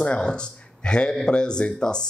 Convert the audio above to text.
Elas? Representação.